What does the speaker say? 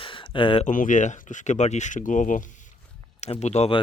Omówię troszkę bardziej szczegółowo budowę.